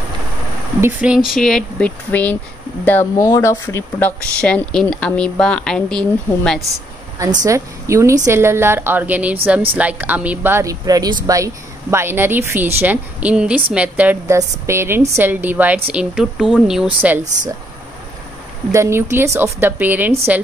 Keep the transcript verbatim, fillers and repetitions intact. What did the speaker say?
Differentiate between the mode of reproduction in amoeba and in humans. Answer. Unicellular organisms like amoeba reproduce by binary fission. In this method, the parent cell divides into two new cells. The nucleus of the parent cell